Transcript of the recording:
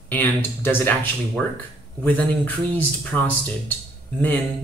And does it actually work? With an increased prostate, men